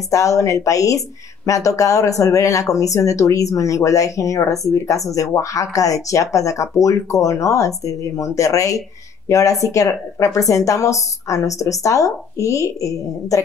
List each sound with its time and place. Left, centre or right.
0.1 s speech: left